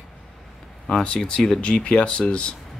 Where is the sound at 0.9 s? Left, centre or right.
Left.